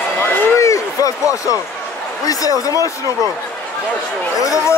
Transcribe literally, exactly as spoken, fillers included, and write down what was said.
First part show. What you say? It was emotional, bro. Emotional. It was emotional.